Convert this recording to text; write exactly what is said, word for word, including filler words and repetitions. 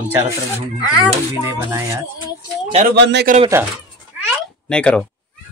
चारों तरफ घूम घूम के ब्लॉग भी नहीं बनाए आज। चारों बंद नहीं करो बेटा, नहीं करो।